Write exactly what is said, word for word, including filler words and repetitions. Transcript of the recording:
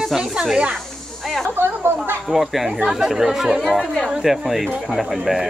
Something to see. The walk down here is just a real short walk. Definitely nothing bad.